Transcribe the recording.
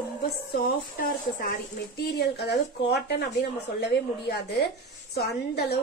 ரொம்ப சாஃப்டா இருக்கு சாரி மெட்டீரியல். அதாவது காட்டன் அப்படின்னு நம்ம சொல்லவே முடியாது. ஸோ அந்த அளவுக்கு.